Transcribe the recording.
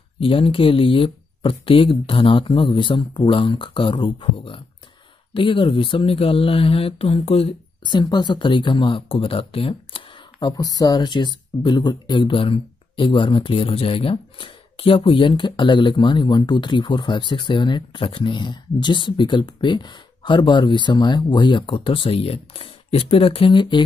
n के लिए प्रत्येक धनात्मक विषम पूर्णांक का रूप होगा। देखिए अगर विषम निकालना है तो हमको सिंपल सा तरीका हम आपको बताते हैं, आपको सारा चीज़ बिल्कुल एक बार में क्लियर हो जाएगा कि आपको n के अलग अलग मान 1 2 3 4 5 6 7 8 रखने हैं। जिस विकल्प पे हर बार विषम आए वही आपका उत्तर सही है। इस पे रखेंगे 1।